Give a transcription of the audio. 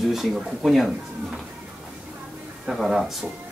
重心がここにあるんですよね。だから。そう。